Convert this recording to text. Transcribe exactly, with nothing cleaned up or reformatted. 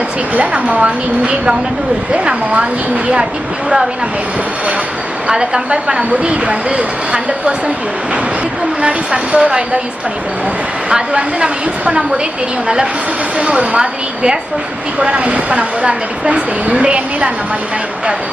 செக்கில் நம்ம வாங்கி இங்கேயே கிரவுண்ட்நட்டும் இருக்குது, நம்ம வாங்கி இங்கேயே ஆட்டி பியூராகவே நம்ம எடுத்துகிட்டு போகலாம். அதை கம்பேர் பண்ணும்போது இது வந்து hundred percent pure. இதுக்கு முன்னாடி சன்ஃப்ளவர் ஆயில் தான் யூஸ் பண்ணிட்டு இருந்தோம். அது வந்து நம்ம யூஸ் பண்ணும்போதே தெரியும், நல்லா பிசு பிசுன்னு ஒரு மாதிரி கேஸ் ஸ்டவ் சுற்றி கூட நம்ம யூஸ் பண்ணும்போது அந்த டிஃப்ரென்ஸ் தெரியும். இந்த எண்ணெயில் அந்த மாதிரிலாம் இருக்காது.